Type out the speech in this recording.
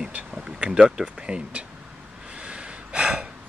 Might be conductive paint.